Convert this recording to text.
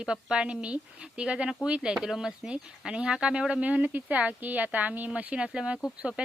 पप्पा आणि मी तिघा जण कुळीत लायतलो मसनी. आणि ह्या काम एवढा मेहनतीचा की आता आम्ही मशीन असल्यामुळे खूप सोप्या.